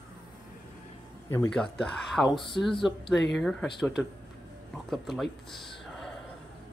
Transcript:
And we got the houses up there. I still have to hook up the lights.